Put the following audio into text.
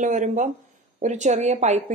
വരുമ്പം ഒരു ചെറിയ പൈപ്പിംഗ്.